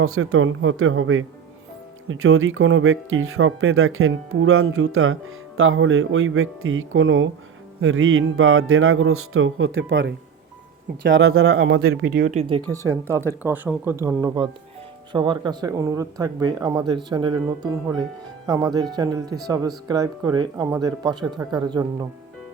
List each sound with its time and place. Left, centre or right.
0.0 s speech: right
11.1 s speech: right
12.1 s speech: right
12.7 s speech: centre